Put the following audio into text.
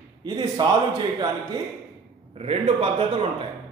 ఇది సాల్వ్ చేయటానికి రెండు పద్ధతులు ఉంటాయి.